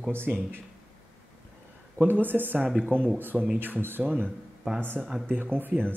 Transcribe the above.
Subconsciente. Quando você sabe como sua mente funciona, passa a ter confiança.